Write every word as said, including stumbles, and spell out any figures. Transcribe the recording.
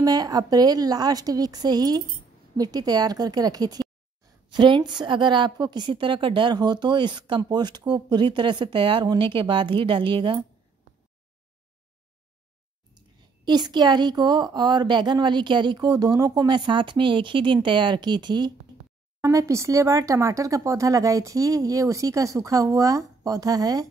मैं अप्रैल last week से ही मिट्टी तैयार करके रखी थी। फ्रेंड्स, अगर आपको किसी तरह का डर हो तो इस कंपोस्ट को पूरी तरह से तैयार होने के बाद ही डालिएगा। इस क्यारी को और बैगन वाली क्यारी को दोनों को मैं साथ में एक ही दिन तैयार की थी। मैं पिछले बार टमाटर का पौधा लगाई थी, ये उसी का सूखा हुआ पौधा है।